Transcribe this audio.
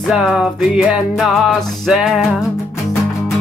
Of the innocence.